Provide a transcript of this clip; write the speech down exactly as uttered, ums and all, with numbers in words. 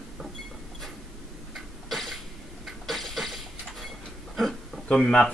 Come map.